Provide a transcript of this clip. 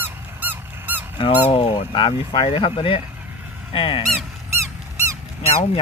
โอ้ตามีไฟเลยครับตอนนี้ แหม เหงาเหมี